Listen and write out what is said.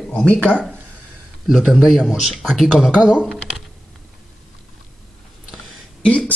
o mica, lo tendríamos aquí colocado y